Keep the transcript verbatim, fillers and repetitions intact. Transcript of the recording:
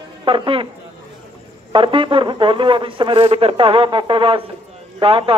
प्रदीप प्रदीप उर्फ भोलू अब इस समय रेड करता हुआ मोकलवास गांव का।